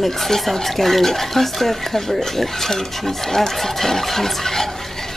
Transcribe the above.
Mix this all together with the pasta, cover it with cheddar cheese, lots of cheddar cheese.